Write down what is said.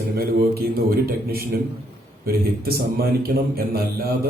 സിനിമയിൽ വർക്ക് ചെയ്യുന്ന ഒരു ടെക്നീഷ്യനും ഒരു ഹിറ്റ് സമ്മാനിക്കണം എന്നല്ലാതെ.